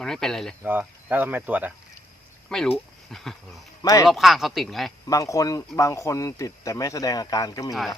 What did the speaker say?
มันไม่เป็นอะไรเลย เหรอแล้วทำไมตรวจอ่ะ ไม่รู้ ไม่ คนรอบข้างเขาติดไง บางคนติดแต่ไม่แสดงอาการก็มีนะ